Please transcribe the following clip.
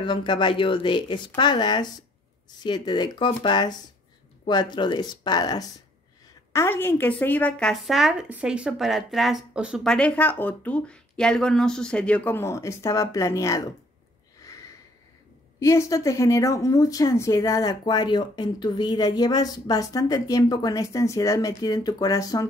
Perdón, caballo de espadas, 7 de copas, 4 de espadas. Alguien que se iba a casar se hizo para atrás, o su pareja o tú, y algo no sucedió como estaba planeado. Y esto te generó mucha ansiedad, Acuario, en tu vida. Llevas bastante tiempo con esta ansiedad metida en tu corazón.